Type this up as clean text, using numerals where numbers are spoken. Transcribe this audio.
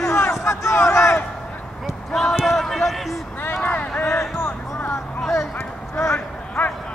Ga door, hè! 12, 13, 1, 2.